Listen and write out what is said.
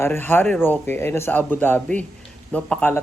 Harry Roque ay nasa Abu Dhabi. No, pakalat.